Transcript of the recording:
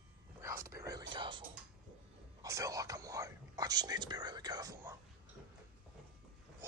We have to be really careful. I feel like I'm like, I just need to be really careful, man.